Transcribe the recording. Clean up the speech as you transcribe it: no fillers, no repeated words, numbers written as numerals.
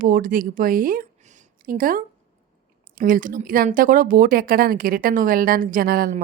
Boat దిగిపోయి ఇంకా వెళ్తున్నాం. ఇదంతా కూడా బోట్ ఎక్కడానికి, రిటర్న్ వెళ్ళడానికి జనాలు.